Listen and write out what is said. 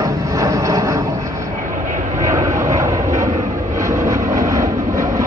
(no speech)